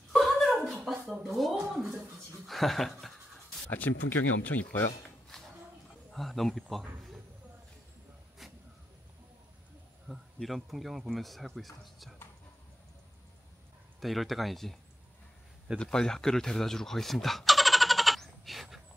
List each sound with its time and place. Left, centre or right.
0.1 s a sound: centre
2.4 s speech: centre
3.7 s speech: left
5.3 s a sound: centre
6.1 s speech: centre
10.0 s speech: centre
13.9 s speech: centre
15.8 s chicken: centre